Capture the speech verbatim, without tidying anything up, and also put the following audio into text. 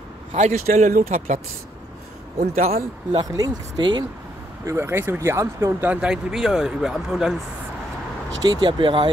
Haltestelle Lutherplatz. Und dann nach links gehen, über, rechts über die Ampel und dann da hinten wieder über die Ampel und dann steht ja bereits.